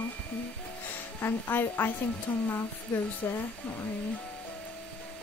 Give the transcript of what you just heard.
And I think Tom Mouth goes there. Not really.